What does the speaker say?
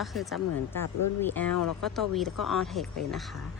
ก็คือจะเหมือนกับรุ่น VL แล้วก็ตัว V แล้วก็ Autech เลยนะคะ